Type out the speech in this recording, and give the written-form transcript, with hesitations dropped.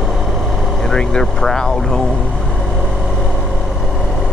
Entering their proud home.